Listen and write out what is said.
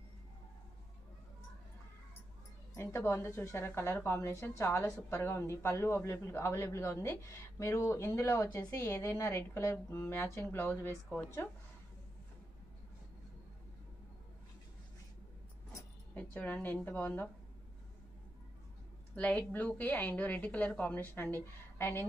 ఎంత బాగుందో చూసారా, కలర్ కాంబినేషన్ చాలా సూపర్గా ఉంది. పళ్ళు అవైలబుల్గా ఉంది. మీరు ఇందులో వచ్చేసి ఏదైనా red colour matching blouse వేసుకోవచ్చు. ఇది చూడండి ఎంత బాగుందో, లైట్ బ్లూకి and red colour combination అండి. అండ్.